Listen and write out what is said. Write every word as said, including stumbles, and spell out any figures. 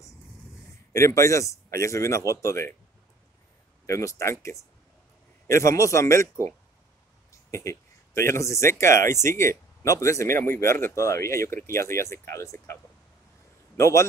Miren, paisas, ayer subí una foto de, de unos tanques. El famoso Amelco. Todavía no se seca, ahí sigue. No, pues ese mira muy verde todavía. Yo creo que ya se había secado ese cabrón. No vale.